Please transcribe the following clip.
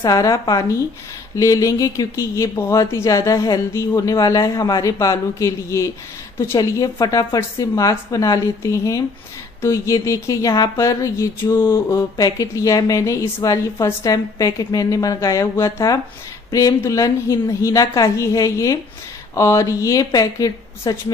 सारा पानी ले लेंगे क्योंकि ये बहुत ही ज़्यादा हेल्दी होने वाला है हमारे बालों के लिए। तो चलिए फटाफट से मास्क बना लेते हैं। तो ये देखिए यहाँ पर ये जो पैकेट लिया है मैंने, इस बार ये first time packet मैंने मंगाया हुआ था, प्रेम दुल्हन हीना का ही है ये। और ये पैकेट सच में।